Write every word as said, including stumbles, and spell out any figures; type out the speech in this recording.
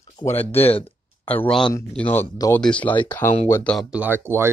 What I did, I run, you know, all this light come with the black wire.